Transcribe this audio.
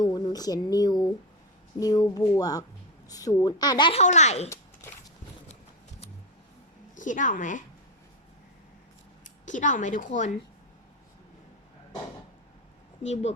หนูเขียน new new บวก0อ่ะได้เท่าไหร่ คิดออกไหม คิดออกไหมทุกคน new บวก